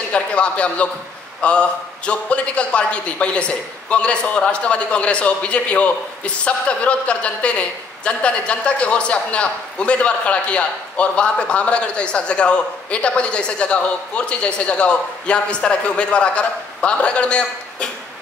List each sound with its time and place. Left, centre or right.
0.1 s a man's voice: centre